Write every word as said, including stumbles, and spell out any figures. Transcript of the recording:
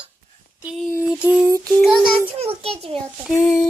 뚜두두. 그러다 친구 깨지면 어떡해?